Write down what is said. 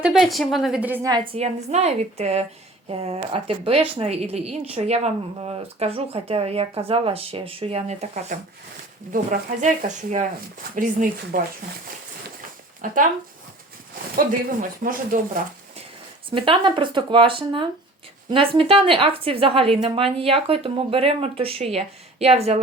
АТБ, чим воно відрізняється, я не знаю від АТБшної або іншої. Я вам скажу, хоча я казала ще, що я не така там добра хазяйка, що я різницю бачу. А там подивимось, може, добра. Сметана простоквашина. На сметани акції взагалі немає ніякої, тому беремо те, що є. Я взяла.